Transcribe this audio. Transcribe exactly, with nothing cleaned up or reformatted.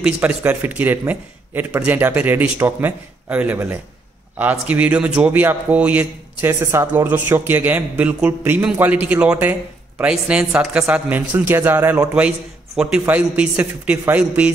Rupees पर square feet की rate में एट प्रेजेंट यहाँ पे रेडी स्टॉक में अवेलेबल है। आज की वीडियो में जो भी आपको ये छः से सात लॉट जो शो किए गए हैं बिल्कुल प्रीमियम क्वालिटी के लॉट है। प्राइस रेंज साथ का साथ मेंशन किया जा रहा है lot wise forty five rupees से fifty five rupees.